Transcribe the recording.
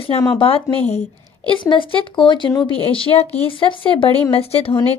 इस्लामाबाद में है। इस मस्जिद को जनूबी एशिया की सबसे बड़ी मस्जिद होने।